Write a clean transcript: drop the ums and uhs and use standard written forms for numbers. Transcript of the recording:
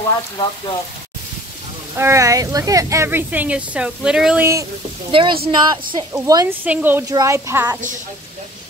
All right, look at everything is soaked. Literally, there is not one single dry patch.